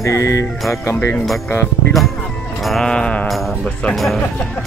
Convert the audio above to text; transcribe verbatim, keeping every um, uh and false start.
Di kambing bakar Pilah. Ah, bersama.